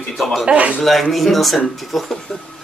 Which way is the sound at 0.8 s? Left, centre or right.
Centre.